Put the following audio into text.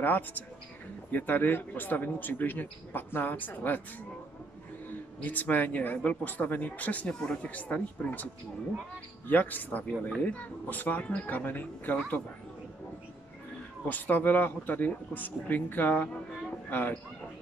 Krátce. Je tady postavený přibližně 15 let. Nicméně byl postavený přesně podle těch starých principů, jak stavěli posvátné kameny Keltové. Postavila ho tady jako skupinka.